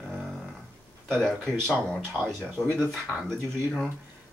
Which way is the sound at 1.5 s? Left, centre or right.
Right.